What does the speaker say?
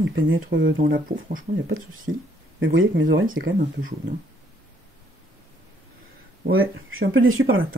Il pénètre dans la peau, franchement, il n'y a pas de souci. Mais vous voyez que mes oreilles, c'est quand même un peu jaune. Hein. Ouais, je suis un peu déçue par la teinte.